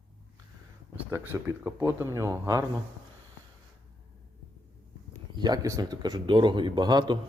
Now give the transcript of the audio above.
Ось так все під капотом в нього, гарно. Якісно, як то кажуть, дорого і багато.